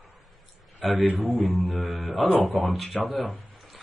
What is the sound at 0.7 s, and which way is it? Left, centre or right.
Speech, centre.